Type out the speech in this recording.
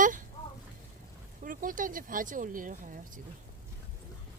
우리 꼴단지 바지 올리러 가요, 지금.